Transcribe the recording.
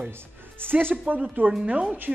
Se esse produtor não tiver